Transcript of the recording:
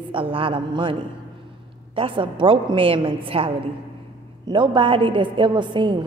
A lot of money. That's a broke man mentality. Nobody that's ever seen